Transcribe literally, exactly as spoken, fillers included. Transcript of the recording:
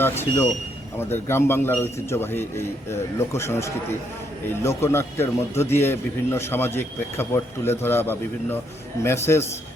ছিল আমাদের গ্রাম বাংলার ঐতিহ্যবাহী এই লোক সংস্কৃতি। এই লোকনাট্যের মধ্য দিয়ে বিভিন্ন সামাজিক প্রেক্ষাপট তুলে ধরা বা বিভিন্ন মেসেজ।